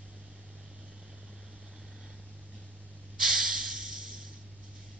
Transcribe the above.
(no speech)